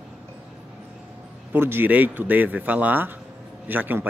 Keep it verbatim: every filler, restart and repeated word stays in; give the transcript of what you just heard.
Por direito deve falar, já que é um